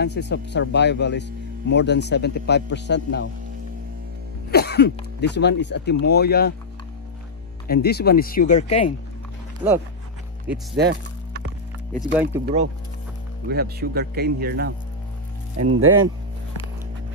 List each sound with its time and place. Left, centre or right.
0.0 s a man's voice: left
4.5 s a man's voice: left
7.6 s speech: left
10.8 s music: right
12.0 s speech: centre
13.5 s speech: right
15.5 s speech: right